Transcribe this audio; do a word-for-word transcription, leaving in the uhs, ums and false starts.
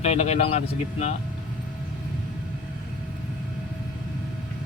Ito, ilagay lang natin sa gitna.